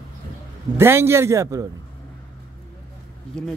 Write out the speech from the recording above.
Dangal gapiravering. 20.